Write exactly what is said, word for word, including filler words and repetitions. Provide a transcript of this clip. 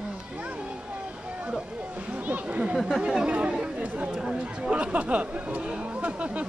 ほら。こんにちは。